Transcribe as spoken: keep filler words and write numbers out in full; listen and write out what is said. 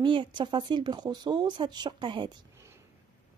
التفاصيل بخصوص هاد الشقة هذه.